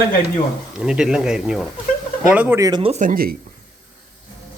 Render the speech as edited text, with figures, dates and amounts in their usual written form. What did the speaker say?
കരിഞ്ഞു പോകണം. എന്നിട്ടെല്ലാം കരിഞ്ഞു പോകണം. മുളക് പൊടി ഇടുന്നു സഞ്ജയ്.